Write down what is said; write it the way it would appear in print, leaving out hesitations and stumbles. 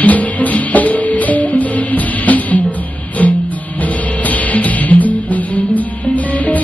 (no speech)